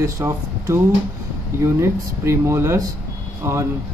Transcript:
Of two units premolars on.